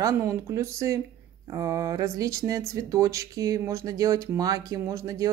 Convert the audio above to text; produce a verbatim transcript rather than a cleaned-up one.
Ранункулюсы, различные цветочки, можно делать маки, можно делать.